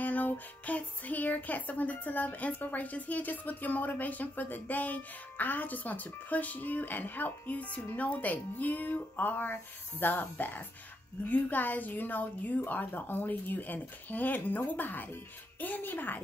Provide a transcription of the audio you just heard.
Channel. Cat's here, Cat Surrender to Love Inspirations here, just with your motivation for the day. I just want to push you and help you to know that you are the best. You guys, you know you are the only you, and can't nobody, anybody